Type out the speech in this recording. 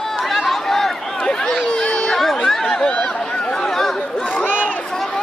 因為你嗰個位。